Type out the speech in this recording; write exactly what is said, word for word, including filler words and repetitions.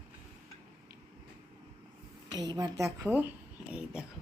এইবার দেখো, এই দেখো।